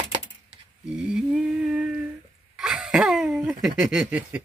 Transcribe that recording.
Iya.